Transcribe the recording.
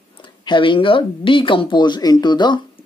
having a decompose into the